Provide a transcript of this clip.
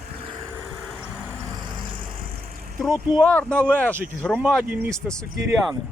Тротуар належить громаді міста Сокиряни.